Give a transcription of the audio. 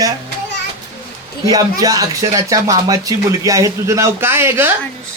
ही आमच्या अक्षराच्या मामाची मुलगी आहे. तुझं नाव काय आहे ग?